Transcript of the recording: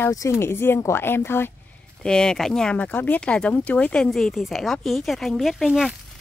Theo suy nghĩ riêng của em thôi. Thì cả nhà mà có biết là giống chuối tên gì thì sẽ góp ý cho Thanh biết với nha.